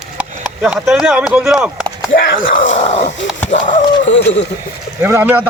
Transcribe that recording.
এ হাতে দে, আমি গোল দিলাম। এবার আমি আর।